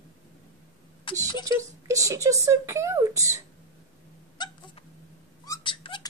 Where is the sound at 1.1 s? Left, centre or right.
Centre.